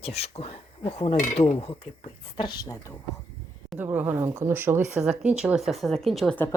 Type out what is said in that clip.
Тяжко. Ох, воно й довго кипить, страшне довго. Доброго ранку. Ну що, листя закінчилося, все закінчилося. Тепер.